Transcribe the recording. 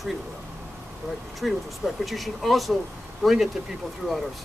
Treat it well, right? You treat it with respect, but you should also bring it to people throughout our